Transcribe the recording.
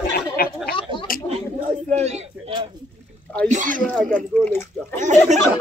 Just said, I see where I can go later.